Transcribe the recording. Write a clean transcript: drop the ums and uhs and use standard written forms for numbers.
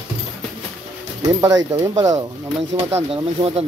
Bien paradito, bien parado. No me encima tanto, no me encima tanto.